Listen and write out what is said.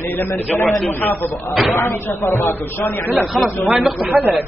لما استلمها المحافظ 400 نفر باكو شلون يعني؟ لا خلاص، هاي النقطة حلها.